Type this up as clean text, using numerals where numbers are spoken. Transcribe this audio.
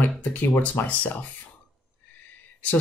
the keywords myself. So